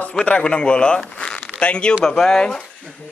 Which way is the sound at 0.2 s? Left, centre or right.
Left.